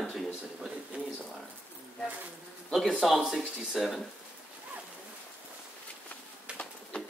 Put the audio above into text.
To you and say, what these are. Look at Psalm 67. If